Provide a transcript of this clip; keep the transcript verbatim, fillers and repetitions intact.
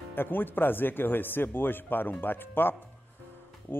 É com muito prazer que eu recebo hoje para um bate-papo o